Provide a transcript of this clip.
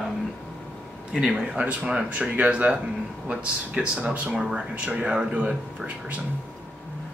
Anyway, I just want to show you guys that, and let's get set up somewhere where I can show you how to do it first person.